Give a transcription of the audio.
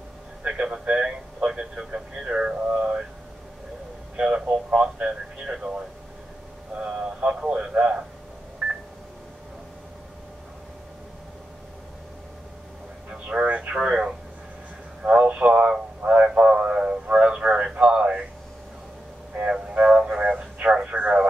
Stick of a thing plugged into a computer, got a full crossband repeater going. How cool is that? That's very true. Also, I bought a Raspberry Pi, and now I'm going to have to try to figure out